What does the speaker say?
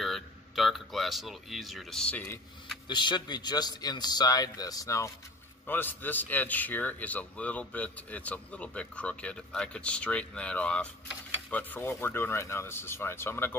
Darker glass, a little easier to see. This should be just inside this. Now, notice this edge here is a little bit, it's a little bit crooked. I could straighten that off, but for what we're doing right now, this is fine. So I'm going to go